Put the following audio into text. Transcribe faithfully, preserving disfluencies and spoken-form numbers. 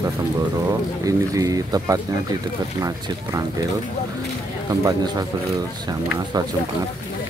Temboro. Ini di tepatnya di dekat Masjid Trangkil. Tempatnya sholat berjamaah, sholat Jumat.